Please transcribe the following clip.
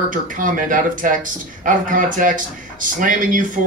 Comment out of text, out of context, slamming you for.